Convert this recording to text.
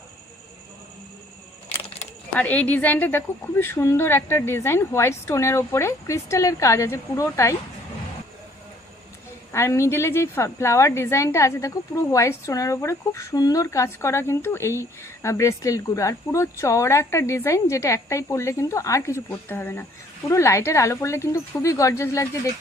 আর এই ডিজাইনটা দেখো, খুবই সুন্দর একটা ডিজাইন, হোয়াইট স্টোনের ওপরে ক্রিস্টালের কাজ আছে পুরোটাই। আর মিডলে যে ফ্লাওয়ার ডিজাইনটা আছে দেখো, পুরো হোয়াইট স্টোনের ওপরে খুব সুন্দর কাজ করা কিন্তু এই ব্রেসলেটগুলো। আর পুরো চওড়া একটা ডিজাইন, যেটা একটাই পরলে কিন্তু আর কিছু পরতে হবে না। পুরো লাইটের আলো পড়লে কিন্তু খুবই গর্জিয়াস লাগছে দেখতে।